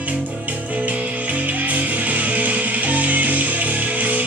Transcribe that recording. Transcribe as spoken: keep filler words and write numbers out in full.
(no speech)